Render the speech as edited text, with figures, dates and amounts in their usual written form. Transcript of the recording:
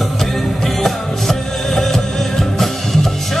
כן כי השם.